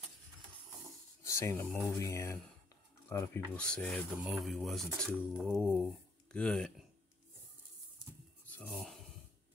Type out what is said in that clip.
Seen the movie and a lot of people said the movie wasn't too good. So.